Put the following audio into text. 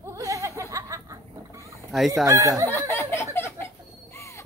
Ahí está, ahí está.